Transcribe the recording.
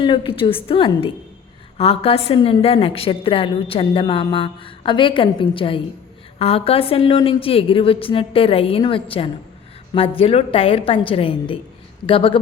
లోకి చూస్తూ అంది. ఆకాశం నిండా నక్షత్రాలు, చందమామ అవే కనిపించాయి. ఆకాశంలో నుంచి ఎగిరి వచ్చినట్టే రయ్యని వచ్చాను. మధ్యలో టైర్ పంచర్ అయింది. గబగబా.